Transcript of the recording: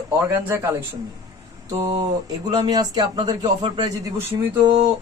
Organza collection নিয়ে। তো এগুলো আমি আজকে আপনাদেরকে অফার প্রাইজে দিব, সীমিত।